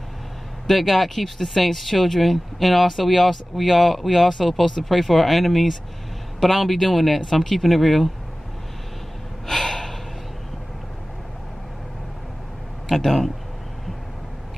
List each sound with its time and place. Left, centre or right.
0.7 s speech: centre
9.5 s gasp: centre
12.8 s speech: centre